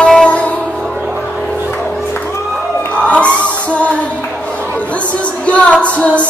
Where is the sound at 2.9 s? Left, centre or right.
Left.